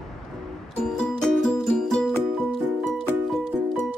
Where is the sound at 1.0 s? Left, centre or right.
Centre.